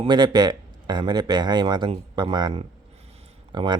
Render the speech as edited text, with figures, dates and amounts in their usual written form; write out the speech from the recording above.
ไม่ได้แปะให้มาตั้งประมาณ